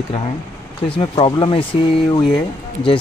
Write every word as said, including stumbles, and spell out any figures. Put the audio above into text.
दिख रहा है। तो इसमें प्रॉब्लम ऐसी हुई है जैसे।